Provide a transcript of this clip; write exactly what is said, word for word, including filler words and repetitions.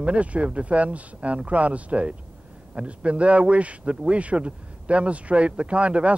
Ministry of Defence and Crown Estate. And it's been their wish that we should demonstrate the kind of